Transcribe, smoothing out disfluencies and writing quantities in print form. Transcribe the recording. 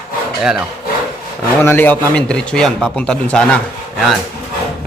Ayan oh. Ang unang layout namin, diretso yan, papunta dun sana. Ayan.